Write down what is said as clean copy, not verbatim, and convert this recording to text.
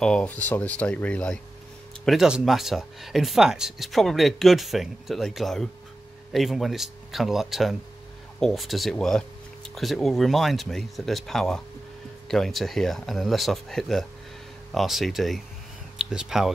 of the solid state relay. But it doesn't matter. In fact, it's probably a good thing that they glow, even when it's kind of like turned off, as it were, because it will remind me that there's power going to here, and unless I've hit the RCD, there's power.